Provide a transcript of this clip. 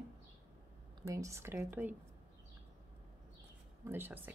Bem discreto aí. Vou deixar secar.